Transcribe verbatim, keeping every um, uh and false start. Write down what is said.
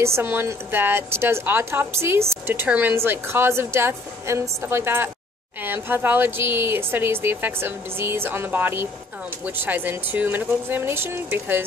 Is someone that does autopsies, determines like cause of death and stuff like that. And pathology studies the effects of disease on the body, um, which ties into medical examination because